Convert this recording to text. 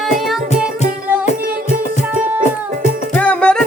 অঙ্গে মিলনের। প্রেমের।